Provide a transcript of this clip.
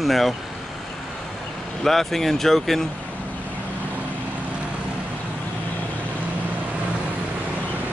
Now, laughing and joking.